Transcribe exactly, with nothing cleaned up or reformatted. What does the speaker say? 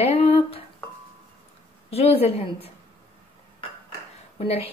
ملاعق جوز الهند ونرحي.